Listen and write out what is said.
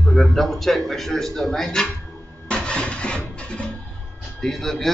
We're gonna double check, make sure it's still 90. These look good.